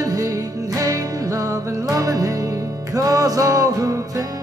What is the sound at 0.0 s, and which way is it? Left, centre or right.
Music, right.